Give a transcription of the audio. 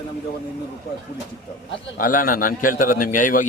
ನಮಗೆ ಒಂದು 200 ರೂಪಾಯಿ ಕೂಲಿ ಸಿಗ್ತವೆ. ಅಲ್ಲ ಅಣ್ಣ, ನಾನು ಕೇಳ್ತಾ ಇರೋದು ನಿಮಗೆ ಇವಾಗ.